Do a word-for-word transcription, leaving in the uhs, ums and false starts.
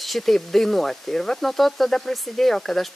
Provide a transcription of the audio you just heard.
Šitaip dainuoti. Ir vat nuo to tada prasidėjo, kad aš.